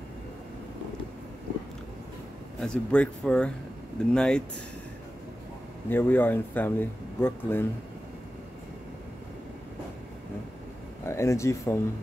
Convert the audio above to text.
As we break for the night, and here we are in family, Brooklyn. Our energy from